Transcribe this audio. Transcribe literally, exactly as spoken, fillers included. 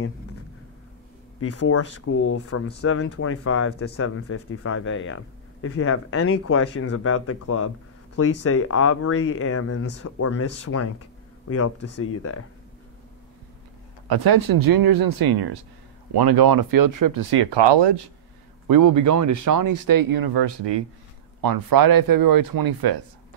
Before school from seven twenty-five to seven fifty-five A M If you have any questions about the club, please say Aubrey Ammons or Miss Swank. We hope to see you there. Attention juniors and seniors. Want to go on a field trip to see a college? We will be going to Shawnee State University on Friday, February twenty-fifth.